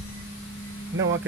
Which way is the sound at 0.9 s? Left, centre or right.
Right.